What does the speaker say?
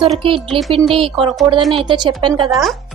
దొరికే ఇడ్లీ పిండి కొనకూడదని అయితే చెప్పాను కదా.